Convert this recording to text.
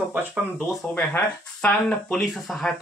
155 200 में है सैन्य पुलिस सहायता।